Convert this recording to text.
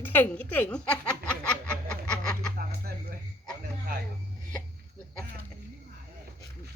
ถึงคิดถึง ตามกันเต้นด้วย นึ่งข้าวอยู่